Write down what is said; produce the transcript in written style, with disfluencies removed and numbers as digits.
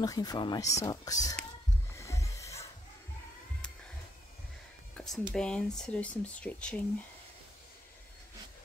Looking for my socks. Got some bands to do some stretching.